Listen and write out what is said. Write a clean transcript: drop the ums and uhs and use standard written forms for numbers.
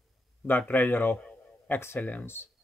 The treasure of excellence.